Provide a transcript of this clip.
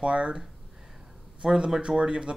Required. For the majority of the